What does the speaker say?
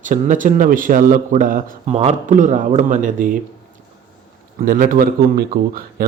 చిన్న చిన్న విషయాల్లో కూడా మార్పులు రావడం అనేది నిన్నటి వరకు మీకు.